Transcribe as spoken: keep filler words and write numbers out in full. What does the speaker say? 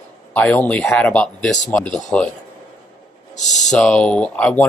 I only had about this much under the hood. So I wanted